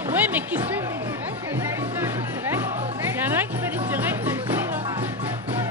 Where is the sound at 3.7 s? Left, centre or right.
Centre.